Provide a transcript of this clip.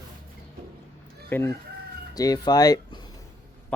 เป็น J5.